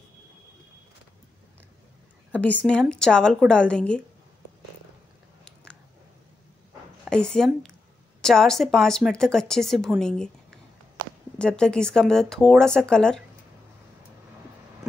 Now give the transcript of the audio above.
अब इसमें हम चावल को डाल देंगे। इसे हम 4 से 5 मिनट तक अच्छे से भूनेंगे, जब तक इसका मतलब थोड़ा सा कलर।